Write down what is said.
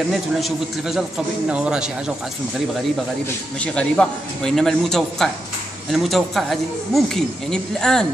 الإنترنت ولا نشوفوا التلفازه نلقاو بانه راه شي حاجة وقعت في المغرب غريبة غريبة، ماشي غريبة وإنما المتوقع غادي ممكن يعني الآن.